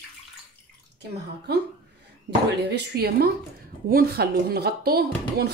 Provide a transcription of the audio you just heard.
كما هكا، نديرو عليه غير شوية ماء ونخلوه، نغطوه.